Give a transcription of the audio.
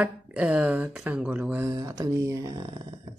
كيف نقولوا، أعطوني.